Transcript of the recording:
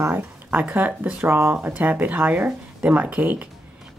I cut the straw a tad bit higher than my cake.